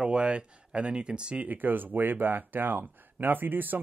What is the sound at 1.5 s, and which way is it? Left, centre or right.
Speech, right.